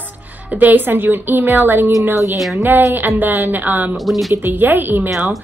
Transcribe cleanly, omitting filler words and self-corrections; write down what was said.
They send you an email letting you know yay or nay, and then when you get the yay email,